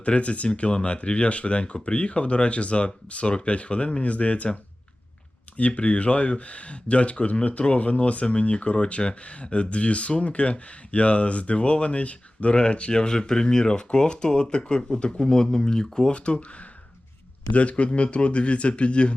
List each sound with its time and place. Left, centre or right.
0.0 s speech: left
5.5 s speech: left
12.9 s speech: left
16.1 s speech: left
17.5 s speech: left